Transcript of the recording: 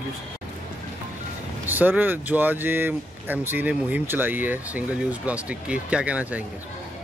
Sir, जो आज ये एमसी ने मुहिम चलाई है single use plastic की, क्या कहना चाहेंगे?